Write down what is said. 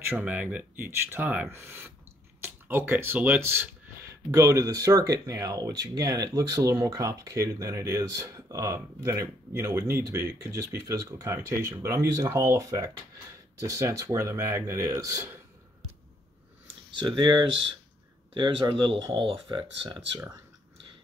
Electromagnet each time. Okay, so let's go to the circuit now, which again, it looks a little more complicated than it is, than it would need to be. It could just be physical commutation, but I'm using a Hall effect to sense where the magnet is. So there's our little Hall effect sensor.